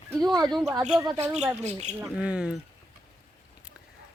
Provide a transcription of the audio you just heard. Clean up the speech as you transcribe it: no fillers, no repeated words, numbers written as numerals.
இதுவும் அதுவும் அதுவை பார்த்தாலும் பயப்படுது எல்லாம். ம்.